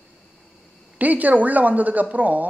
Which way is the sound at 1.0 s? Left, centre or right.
Right.